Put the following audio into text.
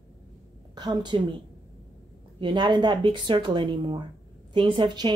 Come to me. You're not in that big circle anymore. Things have changed.